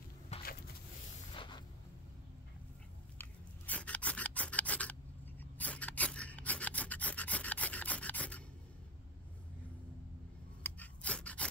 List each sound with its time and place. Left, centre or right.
0.3 s a sound: left
3.2 s scissors: centre
5.4 s filing: centre
10.6 s scissors: centre